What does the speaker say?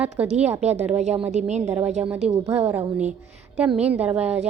कधीही आपल्या दरवाजामध्ये, मेन दरवाजामध्ये उभं राहू नये. त्या मेन दरवाजा.